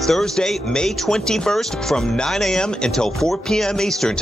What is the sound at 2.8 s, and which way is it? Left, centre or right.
Speech, centre.